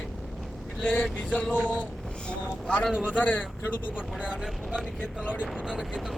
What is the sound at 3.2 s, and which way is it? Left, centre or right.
Speech, left.